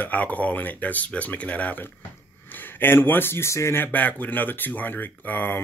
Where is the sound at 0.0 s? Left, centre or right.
Left.